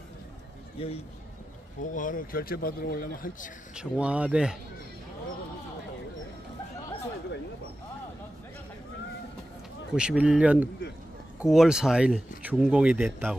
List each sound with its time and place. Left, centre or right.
0.8 s a man's voice: left
1.8 s speech: left
3.7 s speech: centre
9.9 s speech: centre